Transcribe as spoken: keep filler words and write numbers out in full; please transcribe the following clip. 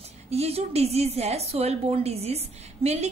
ये जो डिजीज है soil borne disease mainly.